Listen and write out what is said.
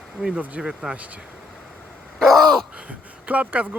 Minus 19. Klapka.